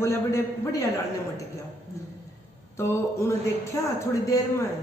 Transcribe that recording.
बोल्या, बड़े बढ़िया ढाल निमट गया। तो उन्हें देखा थोड़ी देर में।